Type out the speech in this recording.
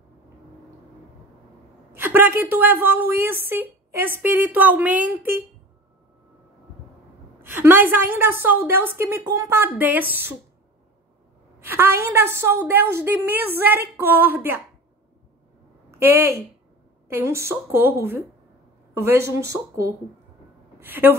Para que tu evoluísse espiritualmente. Mas ainda sou Deus que me compadeço. Ainda sou Deus de misericórdia. Ei, tem um socorro, viu? Eu vejo um socorro. Eu